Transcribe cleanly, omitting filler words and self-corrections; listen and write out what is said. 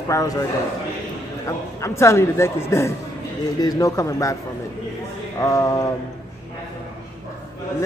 Spyrals are dead. I'm telling you, the deck is dead. There's no coming back from it.